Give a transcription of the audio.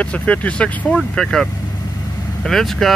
It's a 56 Ford pickup, and it's got